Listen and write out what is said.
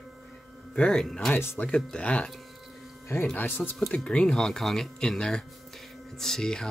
Very nice. Look at that. Very nice. Let's put the green Hong Kong in there and see how